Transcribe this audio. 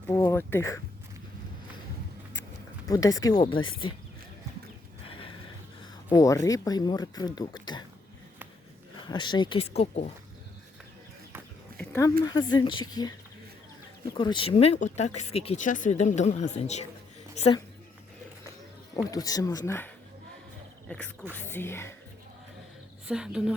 По Одеській області. О, риба і морепродукти. А ще якийсь коко. І там магазинчик є. Ну, коротше, ми отак скільки часу йдемо до магазинчика. Все. О, тут ще можна екскурсії. Все, до нових.